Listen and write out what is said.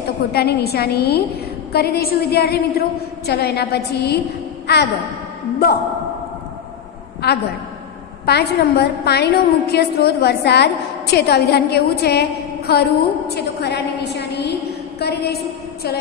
તો ખોટાની નિશાની કરી દઈશું વિદ્યાર્થી મિત્રો. ચલો, એના પછી આગળ બ, આગળ 5 નંબર, પાણીનો મુખ્ય સ્ત્રોત વરસાદ છે. તો આ વિધાન કેવું છે? ખરું છે. તો ખરાની નિશાની કરી દઈશું. ચલો.